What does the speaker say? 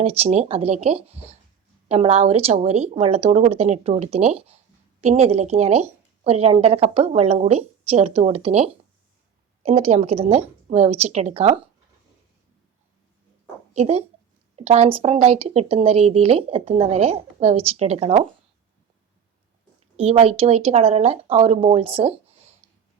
വെച്ചിന്. അതിലേക്ക് നമ്മൾ ആ ഒരു ചവ്വരി വെള്ളത്തോട് കൂടി തന്നെ ഇട്ട് കൊടുത്തിന്. പിന്നെ ഇതിലേക്ക് ഞാൻ ഒരു 2.5 കപ്പ് വെള്ളം കൂടി ചേർത്ത് കൊടുത്തിന്. എന്നിട്ട് നമുക്കിതൊന്ന് വേവിച്ചിട്ടെടുക്കാം. ഇത് ട്രാൻസ്പെറന്റ് ആയിട്ട് കിട്ടുന്ന രീതിയിൽ എത്തുന്നവരെ വേവിച്ചിട്ടെടുക്കണം. ഈ വൈറ്റ് വൈറ്റ് കളറുള്ള ആ ഒരു ബോൾസ്.